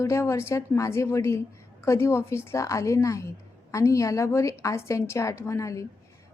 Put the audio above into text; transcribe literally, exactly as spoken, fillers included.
एवढ्या वर्षात माझे वडील कधी ऑफिसला आले नाहीत आणि याला बरी आज त्यांची आठवण आली.